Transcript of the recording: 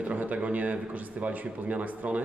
Trochę tego nie wykorzystywaliśmy po zmianach strony.